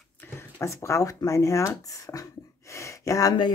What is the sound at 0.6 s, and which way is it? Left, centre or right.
Speech, left.